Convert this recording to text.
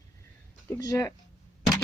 Takže.